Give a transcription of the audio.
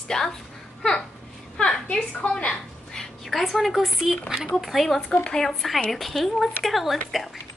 Stuff? Huh. Huh, there's Kona. You guys want to go see, want to go play? Let's go play outside, okay? Let's go, let's go.